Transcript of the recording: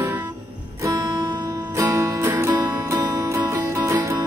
(no speech)